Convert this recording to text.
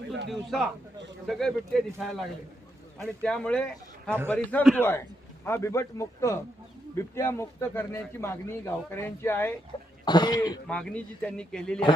दिवसा सगळे बिबटे दिसायला लागले आणि त्यामुळे हा परिसर जो आहे हा बिबट मुक्त, बिबट्या मुक्त करण्याची मागणी गावकऱ्यांची आहे. ही मागणी जी त्यांनी केलेली आहे.